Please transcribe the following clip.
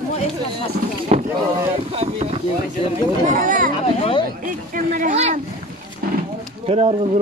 फेरि अर्को।